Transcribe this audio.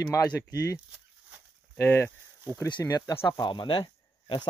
Demais aqui o crescimento dessa palma, né? Essa